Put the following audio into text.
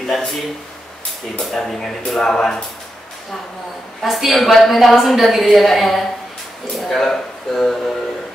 Sih di pertandingan itu lawan. Lawan. Pasti buat mental langsung down gitu ya, Kak, ya. Iya. Kalau ke.